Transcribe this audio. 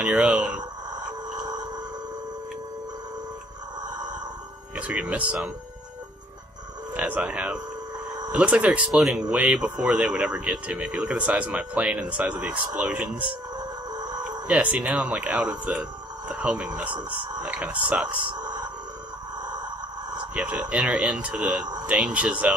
your own. I guess we could miss some. As I have. It looks like they're exploding way before they would ever get to me. If you look at the size of my plane and the size of the explosions. Yeah, see, now I'm like out of the homing missiles. That kind of sucks. You have to enter into the danger zone.